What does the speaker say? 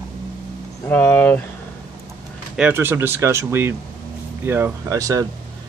After some discussion, I said,